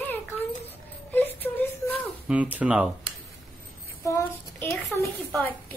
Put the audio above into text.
कहानी पहले स्टोरी सुनाओ। सुनाओ। एक समय की बात।